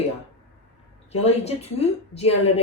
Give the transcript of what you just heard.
Ya. Yalayınca tüyü ciğerlerine.